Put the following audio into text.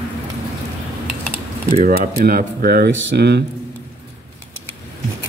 We're wrapping up very soon.